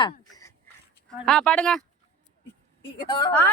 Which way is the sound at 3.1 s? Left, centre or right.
Centre.